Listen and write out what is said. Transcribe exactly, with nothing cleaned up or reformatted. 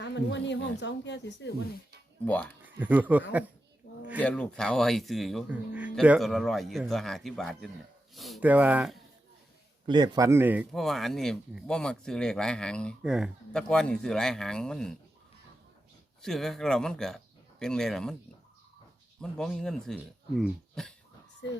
มันงวดนี้ห้องสองเที่ยสิซื้อบ่นี่ บ่ เอา เตี้ยลูกสาวให้ซื้ออยู่จักตัวละร้อยอยู่ตัวห้าสิบบาทจังเนี่ย แต่ว่าเรียกฝันนี่ เพราะว่าอันนี้บ่มักซื้อเลขหลายหางนี่ เออ แต่ก่อนนี่ซื้อหลายหางมันซื้อกับเรามันก็เป็นไงล่ะมัน มันบ่มีเงินซื้อ อืม ซื้อ